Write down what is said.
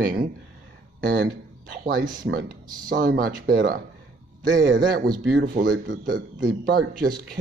And placement so much better. There, that was beautiful. The boat just